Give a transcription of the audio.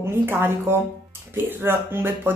Un incarico per un bel po'